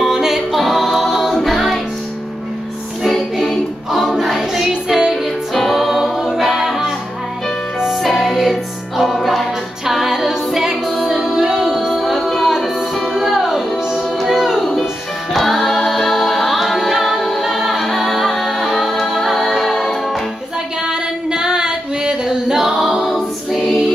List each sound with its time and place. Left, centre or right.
0.0 s music: centre
3.3 s choir: centre
4.6 s music: centre
5.5 s music: centre
7.9 s music: centre
9.1 s a capella: centre
13.1 s music: centre
15.3 s a capella: centre
20.8 s singing: centre
22.6 s a capella: centre